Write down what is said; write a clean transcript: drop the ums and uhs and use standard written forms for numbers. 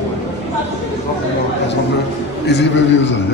Easy reviews.